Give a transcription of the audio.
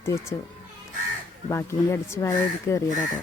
വെച്ചു. ബാക്കി കൂടി അടിച്ച് വാര കയറിയതാട്ടോ.